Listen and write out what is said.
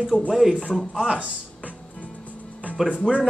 Away from us. But if we're